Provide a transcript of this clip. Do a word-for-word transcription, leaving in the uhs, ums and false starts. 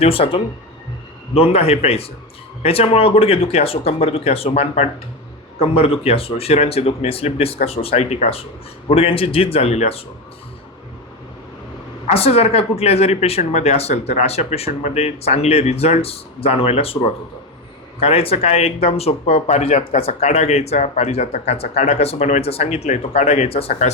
दिवसातून दोनदा हे प्यायचं. ह्याच्यामुळं गुडघेदुखी असो, कंबरदुखी असो, मानपाट कंबरदुखी असो, शिरांचे दुखणे, स्लिप डिस्क असो, सायटिका असो, गुडघ्यांची झीज झालेली असो, असं जर का कुठल्या जरी पेशंटमध्ये असेल तर अशा पेशंटमध्ये चांगले रिझल्ट्स जाणवायला सुरुवात होतात. करायचं काय, एकदम सोपं. पारिजातकाचा काढा घ्यायचा. पारिजातकाचा काढा कसं बनवायचा सांगितलंय. तो काढा घ्यायचा सकाळ.